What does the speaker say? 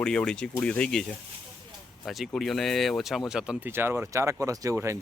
એવડી એવડી ચીકુડી થઈ ગઈ છે. આ ચીકુડીઓને ઓછામાં ઓછા 3થી 4 વર્ષ, 4 વર્ષ જેવું થાય.